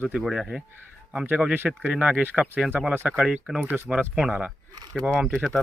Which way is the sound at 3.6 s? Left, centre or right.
Right.